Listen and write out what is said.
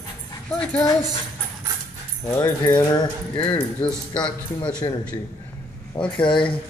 Hi, Tess. Hi, Tanner. You just got too much energy. Okay.